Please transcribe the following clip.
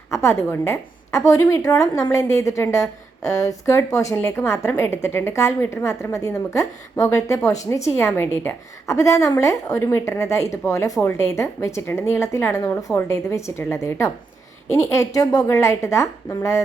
അപ്പോൾ അതുകൊണ്ട് അപ്പോൾ 1 മീറ്ററോളം നമ്മൾ എന്ത് ചെയ്തിട്ടുണ്ട്, സ്കേർട്ട് പോർഷനിലേക്ക് മാത്രം എടുത്തിട്ടുണ്ട്. 1/4 മീറ്റർ മാത്രം മതി നമുക്ക് മുകളിലത്തെ പോർഷന് ചെയ്യാൻ വേണ്ടിയിട്ട്. അപ്പോൾ ഇതാ നമ്മൾ 1 മീറ്ററിനെ ഇതാ ഇതുപോലെ ഫോൾഡ് ചെയ്ത് വെച്ചിട്ടുണ്ട്. നീളത്തിലാണ് നമ്മൾ ഫോൾഡ് ചെയ്ത് വെച്ചിട്ടുള്ളത് കേട്ടോ. ഇനി ഏറ്റവും മുകളിലായിട്ട് ഇതാ നമ്മൾ